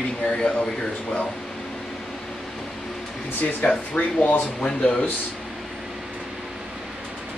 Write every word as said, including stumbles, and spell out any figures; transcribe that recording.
Area over here as well. You can see it's got three walls of windows.